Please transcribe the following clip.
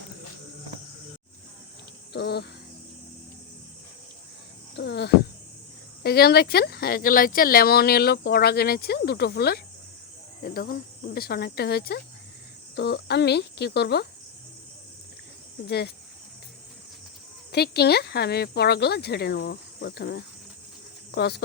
তো তো এখানে দেখছেন, এগুলো হচ্ছে লেমন ইয়েলো পরাগ এনেছে দুটো ফুলের। এই দেখুন, বেশ অনেকটা হয়েছে। তো আমি কি করব যে থিকিংয়ে আমি পরাগগুলো ঝেড়ে নেবো প্রথমে ক্রস।